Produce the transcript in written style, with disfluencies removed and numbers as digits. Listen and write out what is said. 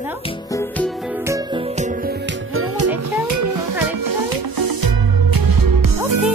No? You don't want a cherry? You don't have a cherry? Okay.